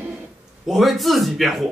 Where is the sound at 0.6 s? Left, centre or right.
Centre.